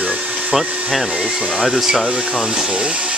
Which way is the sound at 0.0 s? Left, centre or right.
Right.